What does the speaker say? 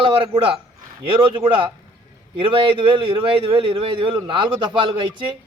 వరకు కూడా ఏ రోజు కూడా 25,000 25,000 25,000 4 దఫాలుగా ఇచ్చి.